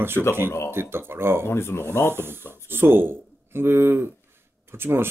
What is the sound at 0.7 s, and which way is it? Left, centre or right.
Speech, right.